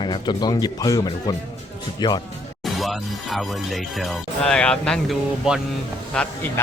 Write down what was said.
นะครับ จนต้องหยิบเพิ่มอะทุกคนสุดยอด One hour later. ใช่ครับ นั่งดูบอลนัดอีก